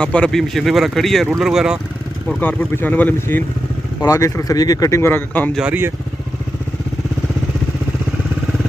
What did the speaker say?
यहाँ पर अभी मशीनरी वगैरह खड़ी है, रोलर वगैरह और कारपेट बिछाने वाली मशीन, और आगे इस तरह सरिये की कटिंग वगैरह का काम जारी है।